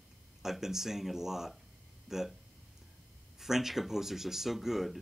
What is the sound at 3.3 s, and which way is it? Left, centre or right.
Speech, centre.